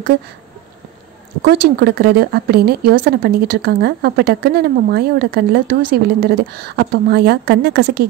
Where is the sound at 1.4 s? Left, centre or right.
Right.